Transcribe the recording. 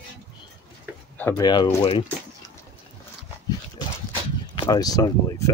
Happy Halloween. I suddenly.